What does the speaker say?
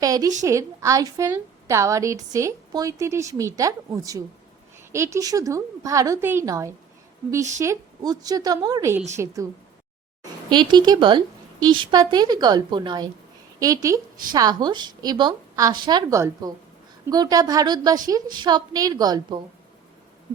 প্যারিসের আইফেল টাওয়ারের চেয়ে 35 মিটার উঁচু। এটি শুধু ভারতেই নয়, বিশ্বের উচ্চতম রেল সেতু। এটি কেবল ইস্পাতের গল্প নয়, এটি সাহস এবং আশার গল্প, গোটা ভারতবাসীর স্বপ্নের গল্প।